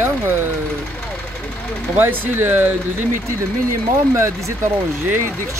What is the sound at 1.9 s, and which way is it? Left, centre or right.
Speech, right.